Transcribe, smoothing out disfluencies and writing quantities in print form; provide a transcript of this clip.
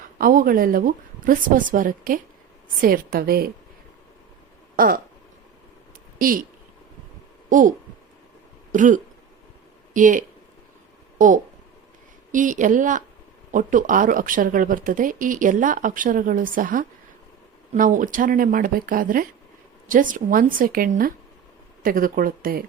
ಅವುಗಳೆಲ್ಲವೂ ಹ್ರಸ್ವ ಸ್ವರಕ್ಕೆ ಸೇರ್ತವೆ. ಅ, E, uh, ಋ, A, ಓ, ಈ ಎಲ್ಲ ಒಟ್ಟು 6 ಅಕ್ಷರಗಳು ಬರ್ತದೆ. ಈ ಎಲ್ಲ ಅಕ್ಷರಗಳು ಸಹ ನಾವು ಉಚ್ಚಾರಣೆ ಮಾಡಬೇಕಾದ್ರೆ ಜಸ್ಟ್ 1 ಸೆಕೆಂಡ್ನ ತೆಗೆದುಕೊಳ್ಳುತ್ತೆ.